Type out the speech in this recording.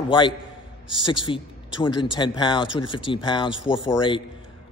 White, 6 feet, 210 pounds, 215 pounds, 4.48.